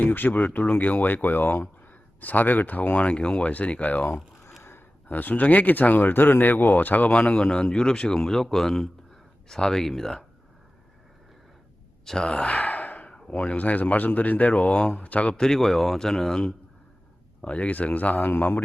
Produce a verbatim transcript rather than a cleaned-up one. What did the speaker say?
육십을 뚫는 경우가 있고요. 사백을 타공하는 경우가 있으니까요. 어, 순정 핵기창을 드러내고 작업하는 거는 유럽식은 무조건 사백입니다. 자, 오늘 영상에서 말씀드린 대로 작업 드리고요. 저는 어, 여기서 영상 마무리.